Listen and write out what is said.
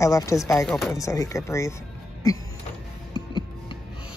I left his bag open so he could breathe.